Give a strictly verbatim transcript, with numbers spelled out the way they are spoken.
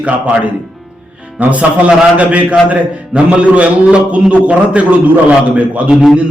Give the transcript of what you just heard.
ಕಾಪಾಡಿರಿ. ನಾವು ಸಫಲರಾಗಬೇಕಾದ್ರೆ ನಮ್ಮಲ್ಲಿರುವ ಎಲ್ಲ ಕುಂದು ಕೊರತೆಗಳು ದೂರವಾಗಬೇಕು. ಅದು ನಿನ್ನಿಂದ.